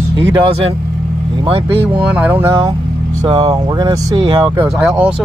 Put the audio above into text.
He doesn't. He might be one, I don't know. So we're gonna see how it goes. I also